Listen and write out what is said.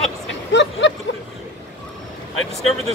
I discovered this.